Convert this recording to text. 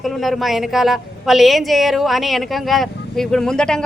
ఉన్నారు మా వెనకాల, వాళ్ళు ఏం చేయరు అని వెనకంగా ఇప్పుడు ముందటంగా.